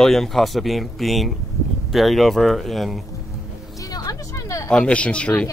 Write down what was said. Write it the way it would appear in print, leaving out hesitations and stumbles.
William Costa being buried over on Mission Street.